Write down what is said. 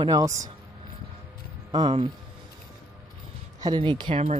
Else had any camera.